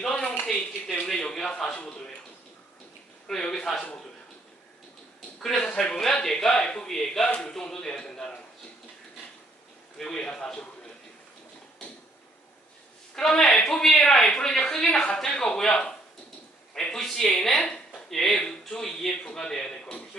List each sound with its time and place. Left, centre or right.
0.0 s a sound: centre
3.2 s speech: centre
5.4 s speech: centre
10.0 s speech: centre
13.1 s speech: centre
16.9 s speech: centre
17.6 s a sound: left
18.1 s speech: centre
18.3 s speech: centre